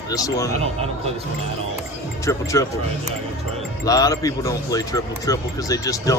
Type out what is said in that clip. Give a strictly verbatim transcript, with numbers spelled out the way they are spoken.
This one. I don't. I don't play this one at all. Triple, triple. Try it. Yeah, I gotta try it. A lot of people don't play triple, triple because they just don't.